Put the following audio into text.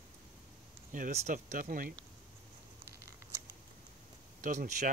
Yeah, this stuff definitely doesn't shower.